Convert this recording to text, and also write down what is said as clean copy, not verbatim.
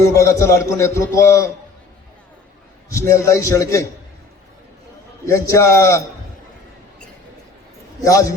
विभागाचं लाडकं नेतृत्व स्नेहलताई शेळके यांच्या आज.